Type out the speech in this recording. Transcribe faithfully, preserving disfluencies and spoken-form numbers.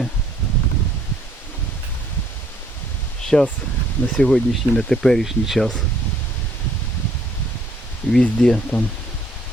Сейчас, на сьогоднішній, на теперішній час, везде там.